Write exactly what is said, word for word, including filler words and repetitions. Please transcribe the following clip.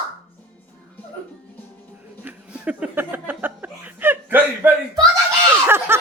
가위바위보!